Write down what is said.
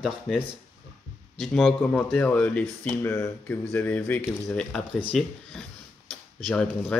Darkness. Dites-moi en commentaire les films que vous avez vus et que vous avez appréciés. J'y répondrai.